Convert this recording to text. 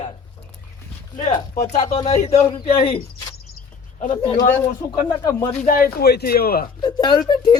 લે, 50 તો નહીં, 10 રૂપિયા હી. અને પીવાનું ઓછું કર ને કે મરી જાય તું અહીંથી હવે. 10 રૂપિયા.